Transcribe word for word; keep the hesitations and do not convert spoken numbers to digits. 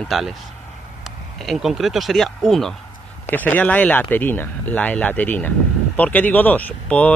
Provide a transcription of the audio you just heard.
En concreto sería uno, que sería la elaterina, la elaterina. ¿Por qué digo dos? Por